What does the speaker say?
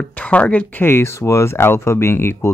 Target case was alpha being equal